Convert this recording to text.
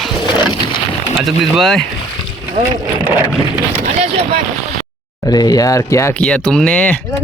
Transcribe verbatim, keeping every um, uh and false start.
હા જગદીશભાઈ, અરે યાર, ક્યાં કિયા તુમને?